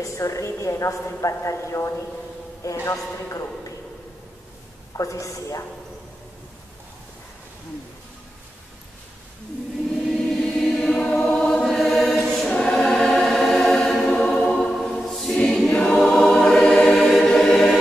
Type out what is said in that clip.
E sorridi ai nostri battaglioni e ai nostri gruppi. Così sia.